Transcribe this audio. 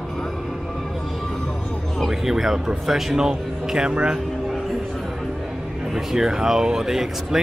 Over here we have a professional camera. Over here, how they explain.